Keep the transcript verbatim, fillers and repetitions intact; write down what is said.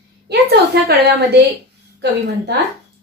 या चौथ्या कडव्यामध्ये कवी म्हणतात.